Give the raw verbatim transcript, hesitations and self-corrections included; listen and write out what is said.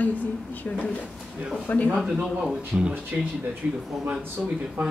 You see, she will do that. Open it. We want to know what was, Mm. was changed in that three to four months so we can find.